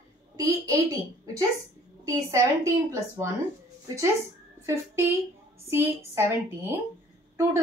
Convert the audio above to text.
T18, which is T17 plus 1, which is 50 C17, 2 to